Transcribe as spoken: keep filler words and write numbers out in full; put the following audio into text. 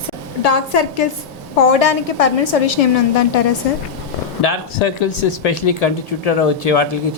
Dark circles పోవడానికి permanent solution ఏమైనా ఉందంటారా sir? Dark circles especially కంటి చుట్టూరా వచ్చే వాటికి.